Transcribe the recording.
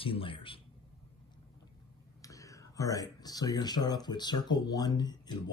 Layers. All right, so you're gonna start off with circle one in